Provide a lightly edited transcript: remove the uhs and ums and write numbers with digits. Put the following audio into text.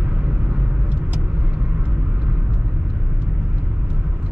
(no speech)